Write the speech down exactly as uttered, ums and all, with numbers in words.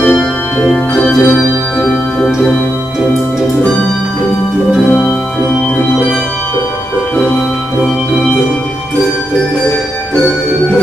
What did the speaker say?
(no speech)